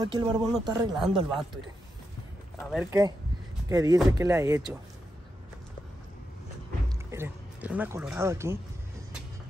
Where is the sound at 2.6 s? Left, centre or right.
Centre.